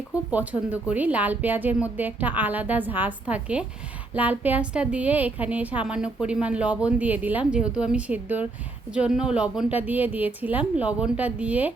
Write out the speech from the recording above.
খুব পছন্দ করি। লাল পেঁয়াজের মধ্যে একটা আলাদা ঝাঁজ থাকে। লাল পেঁয়াজটা দিয়ে এখানে সামান্য পরিমাণ লবণ দিয়ে দিলাম, যেহেতু আমি সেদ্ধর জন্য লবণটা দিয়ে দিয়েছিলাম। লবণটা দিয়ে।